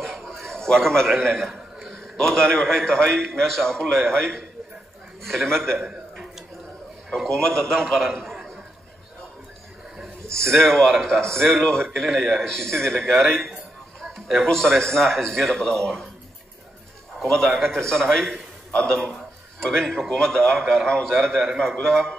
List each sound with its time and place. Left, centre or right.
0.0 s a sound: centre
0.5 s a man's voice: centre
1.4 s a sound: centre
1.9 s a man's voice: centre
7.2 s a man's voice: centre
10.5 s a man's voice: centre
12.0 s a man's voice: centre
12.4 s a man's voice: centre
17.6 s a man's voice: centre